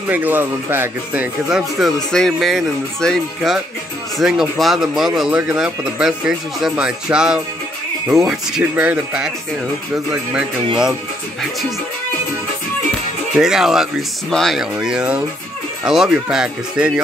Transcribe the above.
Make love in Pakistan, because I'm still the same man in the same cut, single father, mother, looking out for the best interests of my child. Who wants to get married in Pakistan? Who feels like making love? They gotta let me smile, you know? I love you, Pakistan. You